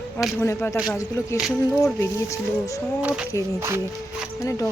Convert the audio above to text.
আমার ধনে পাতা গাছগুলো কি সুন্দর বেরিয়েছিল, সব খেয়ে নিয়েছে। মানে।